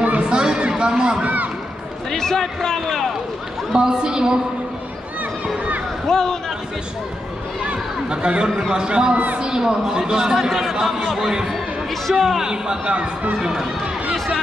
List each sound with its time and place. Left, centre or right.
0.2 s crowd: right
1.2 s a sound: right
2.0 s speech: centre
3.7 s a man's voice: centre
6.0 s speech: centre
7.6 s chatter: right
8.7 s a man's voice: right
9.4 s a man's voice: centre
12.8 s speech: right
13.4 s a man's voice: centre
14.1 s a sound: centre